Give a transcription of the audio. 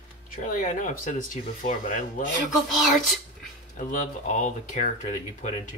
Charlie, I know I've said this to you before, but I love Circle parts. I love all the character that you put into